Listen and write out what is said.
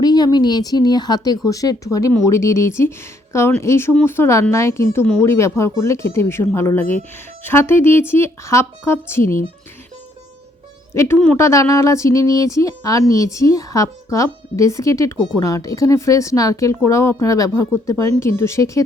আমি নিয়েছি, নিয়ে হাতে ঘষে একটুখানি মৌরি দিয়ে দিয়েছি, কারণ এই সমস্ত রান্নায় কিন্তু মৌরি ব্যবহার করলে খেতে ভীষণ ভালো লাগে। সাথে দিয়েছি হাফ কাপ চিনি, একটু মোটা দানাওয়ালা চিনি নিয়েছি। আর নিয়েছি half cup desiccated coconut. এখানে ফ্রেশ নারকেল কোড়াও আপনারা ব্যবহার করতে পারেন, কিন্তু সেক্ষেত্রে